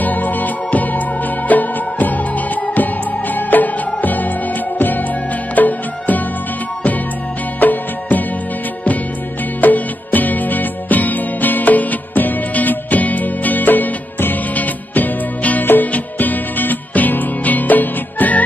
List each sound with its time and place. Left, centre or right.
0.0 s music: left
3.3 s music: left
5.6 s music: left
7.6 s music: left
9.6 s music: left
15.6 s music: left